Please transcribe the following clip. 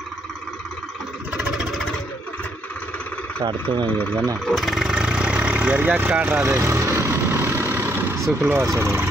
काटतो मैं यूरिया ना, यूरिया काट रहा देख, सुखलो छै।